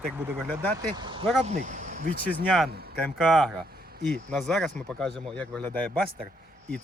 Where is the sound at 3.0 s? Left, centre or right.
Centre.